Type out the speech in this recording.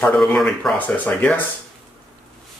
Part of the learning process, I guess.